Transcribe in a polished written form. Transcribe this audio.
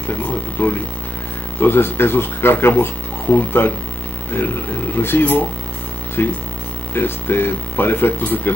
¿No? De petróleo. Entonces esos cárcamos juntan el residuo, ¿sí? Para efectos de que